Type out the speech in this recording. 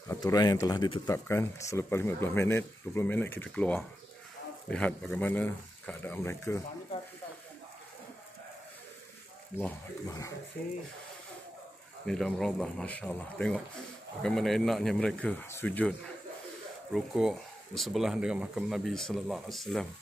Aturan yang telah ditetapkan, selepas 15 minit, 20 minit kita keluar. Lihat bagaimana keadaan mereka. Allah Akbar. Ini dalam Raudhah, Masya Allah. Tengok bagaimana enaknya mereka sujud, rukuk bersebelahan dengan makam Nabi sallallahu alaihi wasallam.